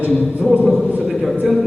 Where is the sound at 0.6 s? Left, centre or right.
Centre.